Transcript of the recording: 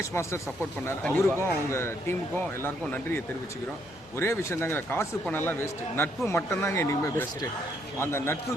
Master support பண்ணார். அவருக்கும் அவங்க டீமுக்கும் எல்லாருக்கும் நன்றியை தெரிவிச்சுக்கிறோம். ஒரே விஷயம் தாங்க, காசு பணம்லாம் வேஸ்ட்டு, நட்பு மட்டும்தாங்க என்றைக்குமே பெஸ்ட்டு. அந்த நட்பு.